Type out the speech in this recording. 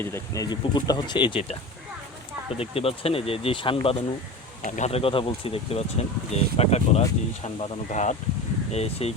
এই যে দেখেন, এই যে পুকুরটা হচ্ছে এই যেটা তো দেখতে পাচ্ছেন, এই যে যে শান বাঁধানো ঘাটের কথা বলছি, দেখতে পাচ্ছেন যে পাকা করা যে শান বাঁধানো ঘাট, সেই।